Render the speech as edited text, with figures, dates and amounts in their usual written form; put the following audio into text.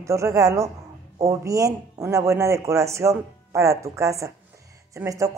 Regalo o bien una buena decoración para tu casa. Se me está